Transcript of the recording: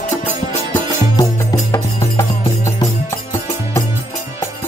(no speech)